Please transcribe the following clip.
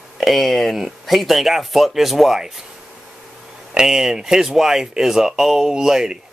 And he think I fucked his wife. And his wife is an old lady.